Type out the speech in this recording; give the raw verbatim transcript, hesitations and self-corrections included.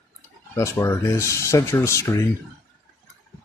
That's where it is, centre of the screen.